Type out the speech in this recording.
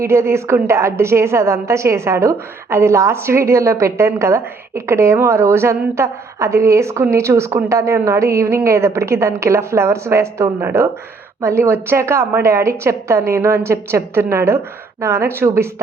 Video తీసుకుంటే అడ్డు చేసి అదంతా చేశాడు. అది లాస్ట్ వీడియోలో పెట్టాను కదా. ఇక్కడేమో ఆ రోజంతా అది వేసుకుని చూసుకుంటానే ఉన్నాడు. ఈవినింగ్ అయ్యేటప్పటికి దానికి ఇలా ఫ్లవర్స్ వేస్తూ ఉన్నాడు. మళ్ళీ వచ్చాక అమ్మ డాడీకి చెప్తా నేను అని చెప్పి చెప్తున్నాడు. నాన్నకు చూపిస్తా.